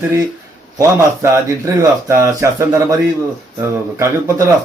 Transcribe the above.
तरी फॉर्म असतात, इंटरव्ह्यू असतात, शासन दरबारी कागदपत्र असतात.